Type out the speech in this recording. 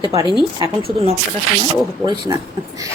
পারিনি। এখন শুধু নখ কাটার সময়, ও পড়িস না।